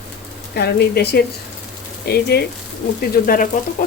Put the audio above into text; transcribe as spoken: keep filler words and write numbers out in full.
কারণ এই দেশের এই যে মুক্তিযোদ্ধারা কত।